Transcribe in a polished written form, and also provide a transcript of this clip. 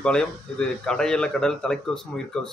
பாளையம். இது கடையல்ல கடல், தலைக்கவசம் உயிர்க்கவசம்.